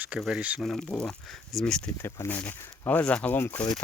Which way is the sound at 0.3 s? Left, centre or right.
Right.